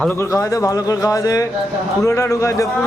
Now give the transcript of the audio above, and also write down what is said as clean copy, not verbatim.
ভালো করে খাওয়াই দে, ভালো করে খাওয়াই দে, পুরোটা ঢুকাই দে।